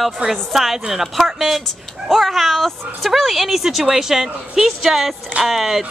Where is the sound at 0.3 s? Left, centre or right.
Centre.